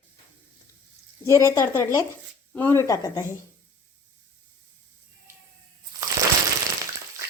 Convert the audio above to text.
जिरे तडतडलेत, मोहरी टाकत आहे.